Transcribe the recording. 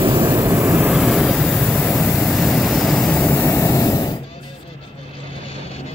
(no speech)